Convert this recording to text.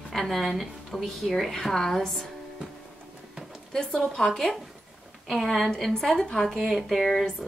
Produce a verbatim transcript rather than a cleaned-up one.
And then over here it has this little pocket, and inside the pocket there's